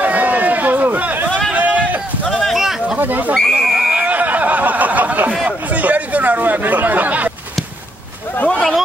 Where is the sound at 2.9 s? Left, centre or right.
Right.